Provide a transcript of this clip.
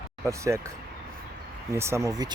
Patrzcie, jak niesamowicie.